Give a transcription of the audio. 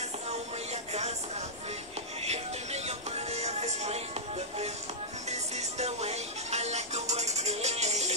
This is the way I like to work it.